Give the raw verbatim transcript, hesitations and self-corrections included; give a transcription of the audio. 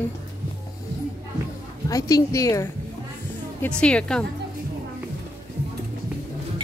I think there. It's here, come.